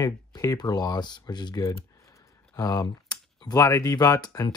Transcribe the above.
Paper loss, which is good. Vlade Divac and